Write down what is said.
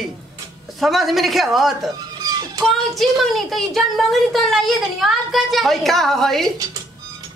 समझ में नहीं आवत। कौन चीज मंगनी तो ई जन मंगनी तो लाइए देनी, आप का चाहिए? है का है?